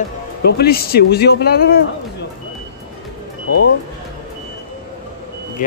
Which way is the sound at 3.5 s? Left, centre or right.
Left.